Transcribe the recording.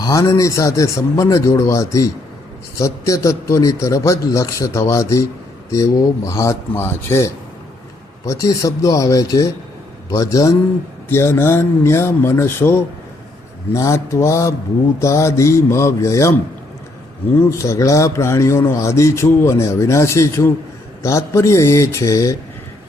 મહાનની સાથે સંબંધ જોડવાથી, સત્ય તત્વની તરફ જ લક્ષ્ય થવાથી તેઓ મહાત્મા છે. પછી શબ્દો આવે છે, ભજંત્યનન્ય મનસો જ્ઞાત્વા ભૂતાદિમવ્યયમ. હું સઘળા પ્રાણીઓનો આદિ છું અને અવિનાશી છું. તાત્પર્ય એ છે.